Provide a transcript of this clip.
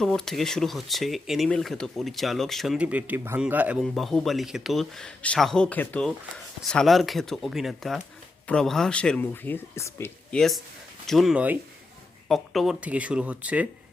October থেকে শুরু হচ্ছে এনিমেল খ্যাত পরিচালক সন্দীপ রেড্ডি ভাঙ্গা এবং বাহুবলী খ্যাত শাহ খ্যাত সালার খ্যাত অভিনেতা প্রভাসের movie speed. Yes, June 9 October থেকে শুরু হচ্ছে।